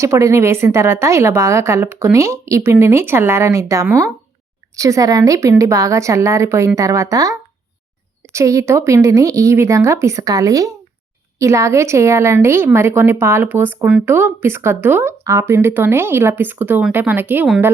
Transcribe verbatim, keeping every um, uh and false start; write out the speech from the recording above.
పొడిని వేసిన తర్వాత ఇలా బాగా కలుపుకుని ఈ పిండిని చల్లారనిద్దాము. చూసారండి, పిండి బాగా చల్లారిపోయిన తర్వాత చెయ్యితో పిండిని ఈ విధంగా పిసకాలి. ఇలాగే చేయాలండి, మరికొన్ని పాలు పోసుకుంటూ పిసకద్దు. ఆ పిండితోనే ఇలా పిసుకుతూ ఉంటే మనకి ఉండలు.